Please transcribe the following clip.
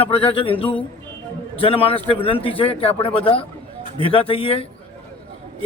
પ્રજાજન, હિન્દુ જનમાનસને વિનંતી છે કે આપણે બધા ભેગા થઈએ.